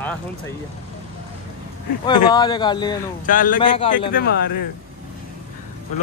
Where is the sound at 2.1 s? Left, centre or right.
Centre.